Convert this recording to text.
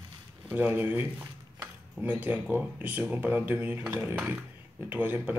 Vous enlevez, vous mettez encore le second pendant 2 minutes, vous enlevez le troisième pendant.